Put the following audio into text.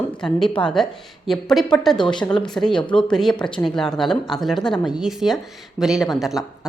கண்டிப்பாக எப்படிப்பட்ட தோஷங்களும் சரி, எவ்வளோ பெரிய பிரச்சனைகளாக இருந்தாலும் அதிலிருந்து நம்ம ஈஸியாக வெளியில் வந்துடலாம்.